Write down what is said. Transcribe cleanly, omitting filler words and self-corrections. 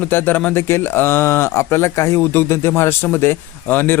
त्या दरम्यान देखील आपल्याला काही उद्योगधंदे महाराष्ट्रामध्ये निर्माण.